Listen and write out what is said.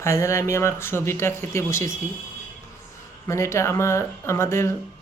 Finally আমি আমার সবজিটা খেতে বসেছি। মানে এটা আমাদের।